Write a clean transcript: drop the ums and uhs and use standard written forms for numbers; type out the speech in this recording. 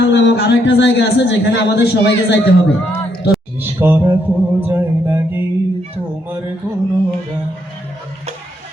নামক আরো একটা জায়গা আছে যেখানে আমাদের সবাইকে যাইতে হবে। তো শেষ করা তো যায় না গে তোমার গুণগান।